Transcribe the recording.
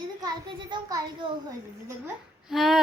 যদি কালকে যেতাম কালকেও হয়ে যেত, দেখবে। হ্যাঁ।